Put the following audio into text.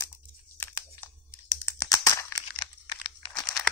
(no speech)